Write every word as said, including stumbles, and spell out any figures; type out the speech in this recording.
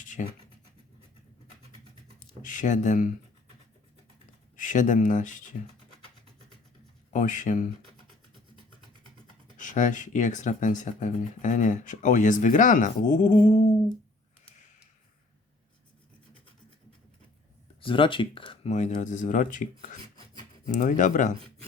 siedem, siedemnaście, osiem, sześć i ekstra pensja pewnie. E nie. O, jest wygrana. Uuu. Zwrocik, moi drodzy, zwrocik. No i dobra.